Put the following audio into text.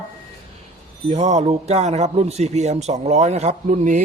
ยี่ห้อลูก้านะครับ รุ่น CPM 200 นะครับ รุ่นนี้